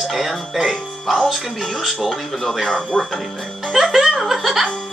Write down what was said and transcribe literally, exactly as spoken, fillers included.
N A. Vowels can be useful even though they aren't worth anything.